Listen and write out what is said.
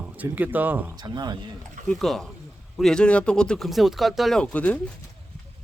재밌겠다. 장난 아니에요. 그러니까 우리 예전에 잡던 것도 금세 딸려왔거든.